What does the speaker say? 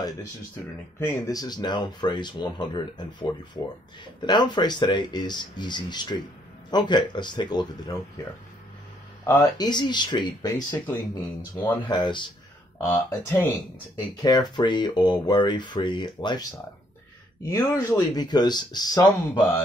Hi, this is Tutor Nick P, and this is noun phrase 144. The noun phrase today is easy street. Okay, let's take a look at the note here. Easy street basically means one has attained a carefree or worry-free lifestyle. Usually because somebody